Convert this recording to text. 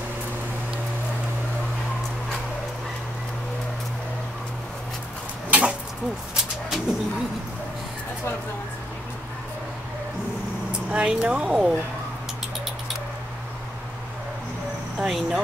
That's one of the ones you gave me. I know. I know.